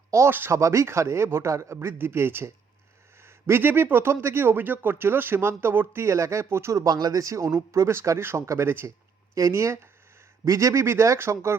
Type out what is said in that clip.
অস্বাভাবিক হারে ভোটার বৃদ্ধি পেয়েছে। বিজেপি প্রথম থেকেই অভিযোগ করছিল সীমান্তবর্তী এলাকায় প্রচুর বাংলাদেশি অনুপ্রবেশকারীর সংখ্যা বেড়েছে। এ নিয়ে বিজেপি বিধায়ক শঙ্কর